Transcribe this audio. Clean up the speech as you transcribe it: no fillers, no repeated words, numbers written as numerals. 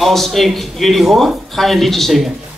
Als ik jullie hoor, ga je een liedje zingen.